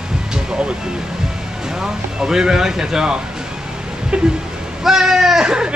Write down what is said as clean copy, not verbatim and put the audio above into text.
拢是乌白开。啊，后尾欲按呢骑车啊？喂。